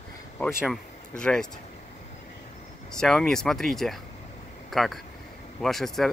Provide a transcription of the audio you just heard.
В общем, жесть. Xiaomi, смотрите, как ваши